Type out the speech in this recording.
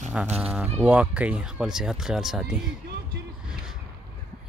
واک کوي، خپل صحت خیال ساتي.